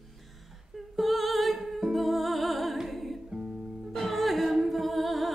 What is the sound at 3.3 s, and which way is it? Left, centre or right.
Music, centre.